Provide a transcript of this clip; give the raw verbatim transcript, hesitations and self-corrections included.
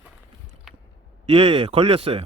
예, 예, 걸렸어요.